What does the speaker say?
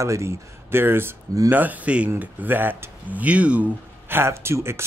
There's nothing that you have to